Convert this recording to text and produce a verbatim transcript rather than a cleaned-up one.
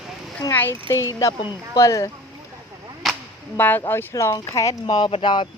ថ្ងៃទីដប់ប្រាំពីរបើកឲ្យឆ្លងខេត្តមកបដ ாய்។